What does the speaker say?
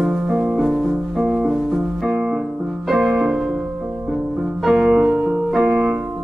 (no speech)